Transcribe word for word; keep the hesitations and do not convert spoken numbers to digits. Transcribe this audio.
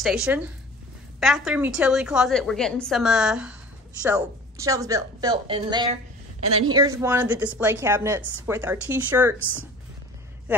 Station. Bathroom, utility closet. We're getting some uh, shelf, shelves built, built in there. And then here's one of the display cabinets with our t-shirts.